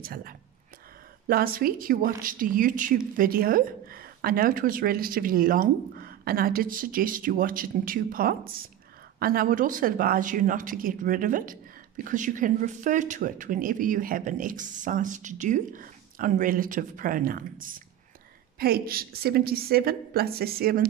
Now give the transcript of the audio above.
Hulle. Last week you watched a YouTube video. I know it was relatively long, and I did suggest you watch it in two parts. And I would also advise you not to get rid of it, because you can refer to it whenever you have an exercise to do on relative pronouns. Page 77, bladsy.